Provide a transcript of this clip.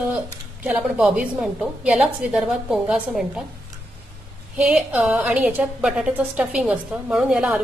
ज्याला आपण बॉबीज म्हणतो, यालाच विदर्भात पोंगा असं म्हणतात. हे आणि याच्यात बटाट्याचं स्टफिंग असतं, म्हणून याला आलू.